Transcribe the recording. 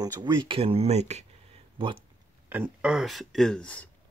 We can make what an Earth is.